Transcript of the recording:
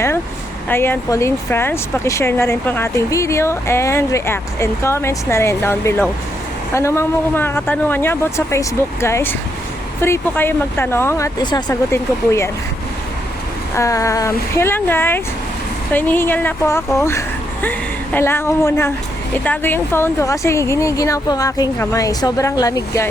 Ayan, Pauline France. Pakishare na rin po ang ating video and react and comments na rin down below. Ano mang mo mga katanungan nyo about sa Facebook, guys, free po kayo magtanong at isasagutin ko po yan. Yun lang, guys. So, hinihingal na po ako. Kailangan ko muna itago yung phone ko kasi giniginaw po ang aking kamay. Sobrang lamig, guys.